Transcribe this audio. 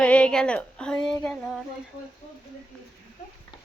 হয়ে গেল, হয়ে গেল।